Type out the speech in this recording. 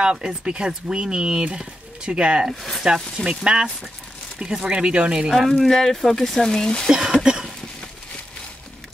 Out is because we need to get stuff to make masks because we're going to be donating them. Let it focus on me.